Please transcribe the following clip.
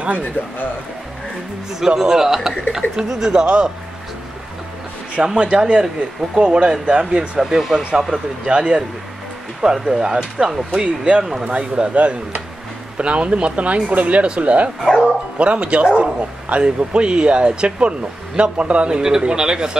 சுத்துதுடா. செம்ம ஜாலியாக இருக்குது. கொக்கோவோட இந்த ஆம்பியன்ஸில் அப்படியே உட்காந்து சாப்பிட்றதுக்கு ஜாலியாக இருக்குது. இப்போ அடுத்து அங்கே போய் விளையாடணும் அந்த நாய் கூட. அதான் எனக்கு இப்போ நான் வந்து மற்ற நாய்ங்க கூட விளையாட சொல்ல பொறாமை ஜாஸ்தி இருக்கும். அது இப்போ போய் செக் பண்ணணும் என்ன பண்ணுறான்னு. இவருடைய.